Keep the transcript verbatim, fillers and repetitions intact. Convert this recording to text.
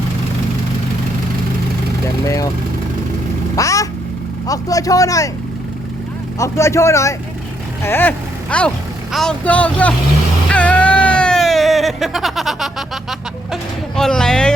อย่างแมว ป๋า ออกตัวโชว์หน่อย ออกตัวโชว์หน่อย เอ๊ะเอาเอาออกตัวออกตัวเอ้ย โอ้แรง